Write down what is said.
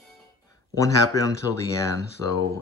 Won't happen until the end, so